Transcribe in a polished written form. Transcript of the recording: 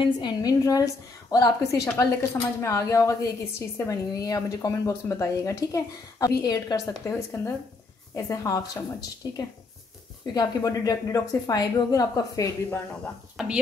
And minerals, और आपको इसकी शक्ल देखकर समझ में आ गया होगा कि ये किस चीज़ से बनी हुई है। आप मुझे कमेंट बॉक्स में बताइएगा, ठीक है। अभी ऐड कर सकते हो इसके अंदर ऐसे हाफ चम्मच, ठीक है, क्योंकि आपकी बॉडी डिटॉक्सीफाई भी होगी और आपका फैट भी बर्न होगा। अब ये।